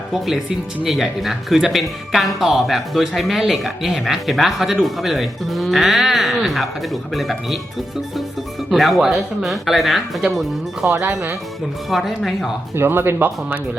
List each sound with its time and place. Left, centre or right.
0.9 s speech: centre
8.7 s speech: centre
10.9 s speech: right
11.9 s speech: centre
12.7 s speech: right